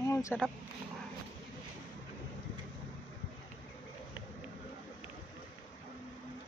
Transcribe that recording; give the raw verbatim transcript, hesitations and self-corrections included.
Oh, sarap.